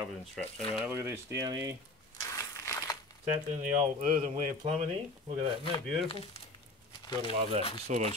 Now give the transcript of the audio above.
Covered in straps. Anyway, look at this down here. Tapped in the old earthenware plumber here. Look at that, isn't that beautiful? Gotta love that. Just thought I'd